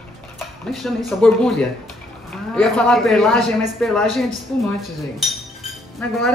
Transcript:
Como é que chama isso? A borbulha. Eu ia falar perlagem, mas perlagem é de espumante, gente. Agora.